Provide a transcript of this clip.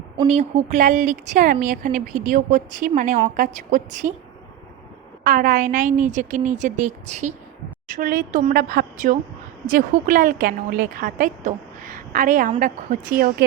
উনি হুকলাল লিখছে আর আমি এখানে ভিডিও করছি, মানে অকাজ করছি, আর আয়নায় নিজেকে নিজে দেখছি। আসলে তোমরা ভাবছো যে হুকলাল কেন লেখা, তাই তো? আরে আমরা খচি ওকে।